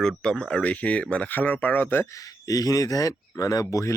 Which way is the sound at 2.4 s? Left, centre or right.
Left.